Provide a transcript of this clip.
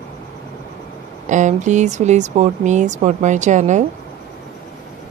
And please fully support me, support my channel.